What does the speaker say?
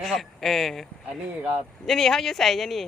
นะครับ เออ อันนี้ก็ ยะนี่เฮาอยู่ไสยะนี่?